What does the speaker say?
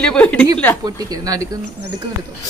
പേടിയില്ല. പൊട്ടിക്ക് നടുക്കുന്നെടുത്തു.